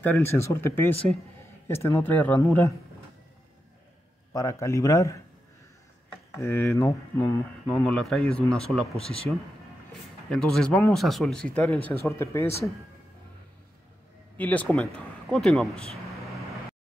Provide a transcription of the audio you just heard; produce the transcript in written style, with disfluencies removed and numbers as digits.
El sensor TPS, este no trae ranura para calibrar. No la trae, es de una sola posición. Entonces vamos a solicitar el sensor TPS y les comento. Continuamos.